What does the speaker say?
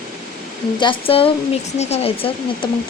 जास्त मिक्स नाही करायचं, नाही तर मग.